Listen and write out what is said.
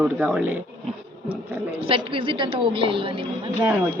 ಹುಡುಗ ಒಳ್ಳೆ ಅಂತೆಲ್ಲ ಹೇಳಿ. ಸೆಟ್ ವಿಸಿಟ್ ಅಂತ ಹೋಗ್ಲೇ ಇಲ್ವಾ ನೀವು ಮ್ಯಾಮ್? ನಾನು ಹೋಗಿ.